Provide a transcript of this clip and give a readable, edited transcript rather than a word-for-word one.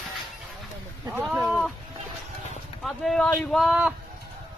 အာအသေးပါပြီကွာ။